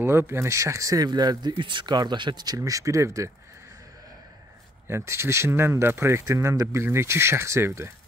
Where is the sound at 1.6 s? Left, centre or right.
Right.